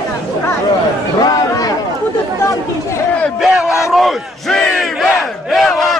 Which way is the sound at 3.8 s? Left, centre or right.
Centre.